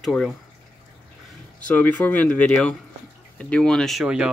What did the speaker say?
Tutorial. So before we end the video, I do want to show y'all.